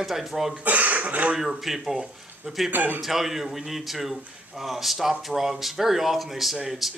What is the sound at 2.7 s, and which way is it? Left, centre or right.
Speech, right.